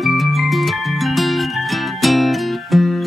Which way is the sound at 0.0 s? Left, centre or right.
Centre.